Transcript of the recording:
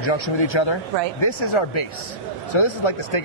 Conjunction with each other. Right. This is our base. So this is like the steak.